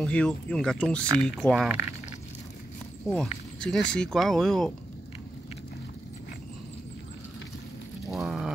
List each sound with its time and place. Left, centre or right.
0.0 s speech: centre
3.1 s speech: centre
8.1 s a sound: centre